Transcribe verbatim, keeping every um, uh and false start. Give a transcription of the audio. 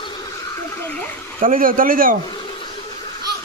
তালি দাও, তালি দাও।